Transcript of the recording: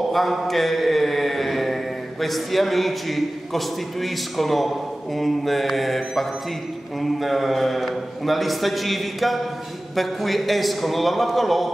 Anche questi amici costituiscono un partito, una lista civica per cui escono dalla Proloco.